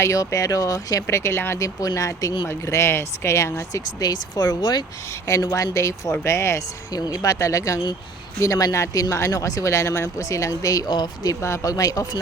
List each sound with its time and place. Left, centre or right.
0.0 s speech: left
1.5 s speech: left
5.3 s speech: left
6.9 s speech: left
10.8 s speech: left
11.4 s speech: left
11.7 s speech: left